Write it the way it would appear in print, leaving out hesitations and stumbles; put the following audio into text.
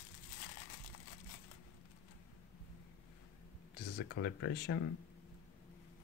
This is a calibration.